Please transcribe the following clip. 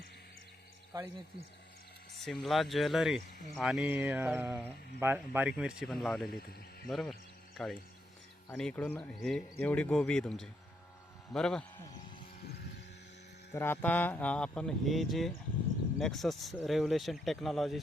काळी मिरची. सिमला ज्वेलरी आणि बारीक मिरची पण लावलेली आहे तुम्ही, बरोबर? काळी. आणि इकडून हे एवढी गोबी आहे तुमची, बरोबर? तर आता आपण हे जे nexus revolution technology.